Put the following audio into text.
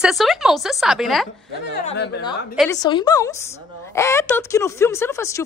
Vocês são irmãos, vocês sabem, né? Não é melhor amigo, não? Eles são irmãos. Não, não. É, tanto que no filme, você não assistiu o